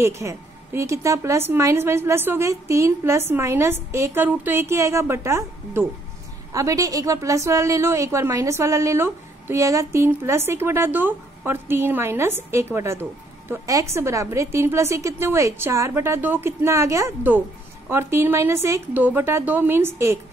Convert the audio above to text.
1 है। तो ये कितना plus minus minus plus हो गए, 3 प्लस माइनस 1 का रूट तो 1 ही आएगा बटा 2। अब बेटे एक बार प्लस वाला ले लो, एक बार माइनस वाला ले लो, तो ये आएगा 3 प्लस 1 बटा 2 और 3 माइनस 1 बटा 2। तो x बराबर 3 प्लस 1 कितने हुए 4 बटा 2, कितना आ गया 2, और 3 माइनस 1 2 बटा 2 मीन्स 1।